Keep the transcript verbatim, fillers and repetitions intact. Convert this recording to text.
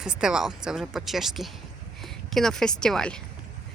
Фестивал, це вже по-чешськи. Кінофестиваль.